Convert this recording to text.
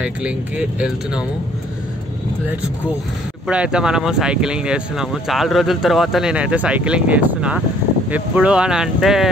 సైక్లింగ్కి వెళ్తున్నాము. Let's go. ఇప్పుడైతే మనము సైక్లింగ్ చేస్తున్నాము. చాలా రోజుల తర్వాత నేనైతే సైక్లింగ్ చేస్తున్నా. ఎప్పుడు అని అంటే